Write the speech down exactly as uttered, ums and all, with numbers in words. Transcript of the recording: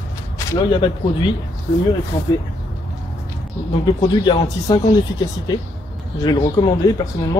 Là où il n'y a pas de produit, le mur est trempé. Donc le produit garantit cinq ans d'efficacité. Je vais le recommander personnellement.